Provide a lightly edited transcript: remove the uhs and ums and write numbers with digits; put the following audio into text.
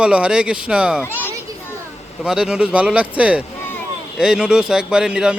বলো হরে কৃষ্ণ। তোমাদের নুডলস ভালো লাগছে? এই নুডলস একবারে নিরামিষ।